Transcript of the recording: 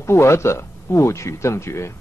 不尔者，勿取正觉。